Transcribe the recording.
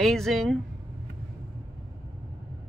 Amazing.